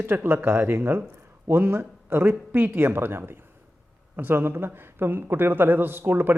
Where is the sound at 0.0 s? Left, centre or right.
Right.